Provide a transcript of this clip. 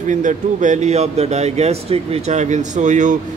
Between the two belly of the digastric, which I will show you.